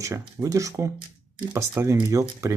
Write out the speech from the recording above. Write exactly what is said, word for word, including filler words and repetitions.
Выдержку и поставим ее к примеру.